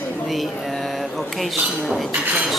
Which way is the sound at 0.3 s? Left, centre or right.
Centre.